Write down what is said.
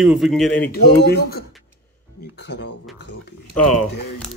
See if we can get any Kobe. Whoa, you cut over Kobe. Oh.